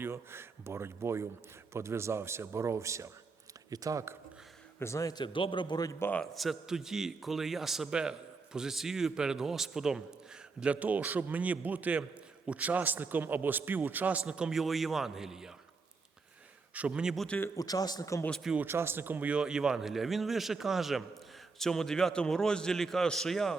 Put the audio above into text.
Боротьбою подвизався, боровся. І так, ви знаєте, добра боротьба — це тоді, коли я себе позиціюю перед Господом для того, щоб мені бути учасником або співучасником Його Євангелія. Щоб мені бути учасником або співучасником Його Євангелія. Він вище каже в цьому 9 розділі, каже, що я